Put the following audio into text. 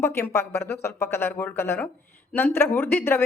ಕೆಂಪಾಗಬಾರ್ದು, ಸ್ವಲ್ಪ colour, gold colour. ನಂತರ ಹುರಿದಿದ್ದ ರವೆ.